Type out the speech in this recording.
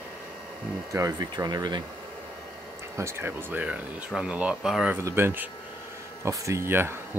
We'll go Victron everything. Those cables there, and you just run the light bar over the bench off the